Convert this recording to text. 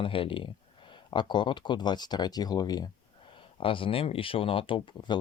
Євангелії, а коротко в 23 главі. А за ним ішов натовп.